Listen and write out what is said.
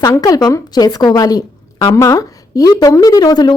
సంకల్పం చేసుకోవాలి. అమ్మ ఈ 9 రోజులు.